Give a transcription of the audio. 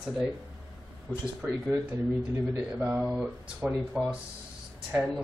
Today, which is pretty good. They redelivered it about 20 past 10 or